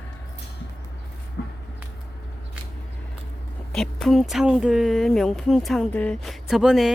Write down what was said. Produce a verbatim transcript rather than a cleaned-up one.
대품창들, 명품창들 저번에.